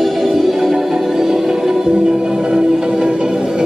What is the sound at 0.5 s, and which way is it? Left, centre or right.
Music, centre.